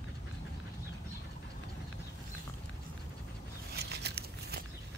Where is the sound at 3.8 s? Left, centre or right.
Right.